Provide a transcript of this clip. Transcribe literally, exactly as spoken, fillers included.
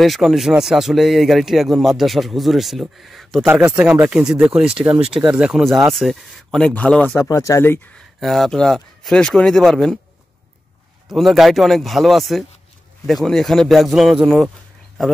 Fresh condition আছে। আসলে এই গাড়িটি একজন মাদ্রাসার হুজুরের ছিল, তো তার কাছ থেকে আমরা কিনছি। দেখুন স্টিকার মিস্টিকার এখনও যা আছে অনেক ভালো আছে, আপনারা চাইলেই আপনারা ফ্রেশ করে নিতে পারবেন। তো বন্ধুরা গাড়িটি অনেক ভালো আছে। দেখুন এখানে ব্যাগ ঝুলানোর জন্য।